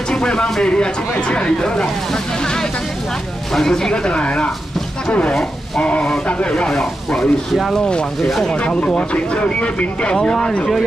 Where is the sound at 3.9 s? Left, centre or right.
Left.